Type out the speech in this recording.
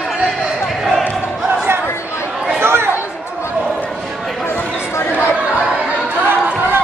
Started like.